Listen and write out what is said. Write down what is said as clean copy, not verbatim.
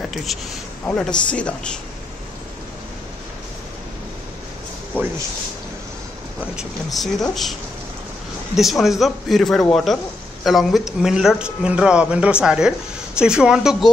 Cartridge. Now let us see that. Hold it. Right, you can see that this one is the purified water along with minerals added. So if you want to go